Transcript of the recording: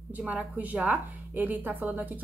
De maracujá. Ele tá falando aqui que